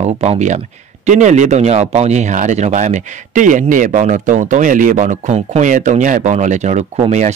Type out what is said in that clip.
ကိုပေါင်းပေးရမယ်။ 1နဲ့4 3ညကိုပေါင်းခြင်းဟာတဲ့ကျွန်တော်ဗာရမယ်1ရဲ့2ရဲ့ပေါင်းတော့3 3ရဲ့4ရဲ့ပေါင်းတော့ခွန်ခွန်ရဲ့3ညရဲ့ပေါင်းတော့လဲကျွန်တော်တို့ခွန်မရ။